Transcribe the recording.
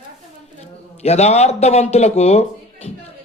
యథార్థవంతులకు.